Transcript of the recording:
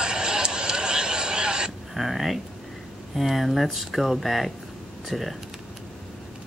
Alright, and let's go back to the